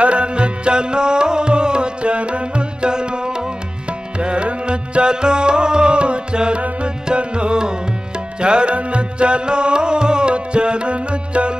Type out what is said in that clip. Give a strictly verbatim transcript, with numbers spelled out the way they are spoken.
चरण चलो चरण चलो चरण चलो चरण चलो चरण चलो चरण चलो।